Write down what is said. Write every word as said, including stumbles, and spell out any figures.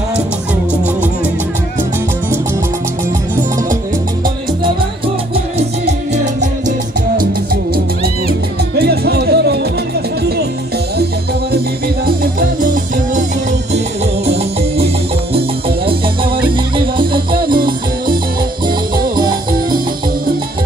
Para que acabar mi vida temprano siendo soltero bandido. Para que acabar mi vida temprano siendo soltero bandido.